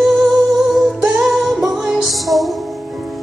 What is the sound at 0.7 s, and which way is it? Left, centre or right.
Music, centre.